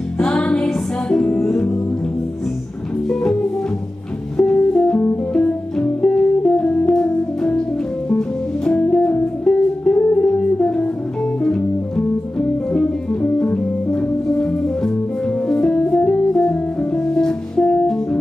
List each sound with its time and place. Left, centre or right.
0.2 s music: centre
3.1 s music: centre
4.4 s music: centre
4.9 s music: left
5.3 s music: centre
12.4 s music: left